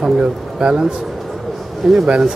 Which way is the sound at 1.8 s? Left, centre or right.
Centre.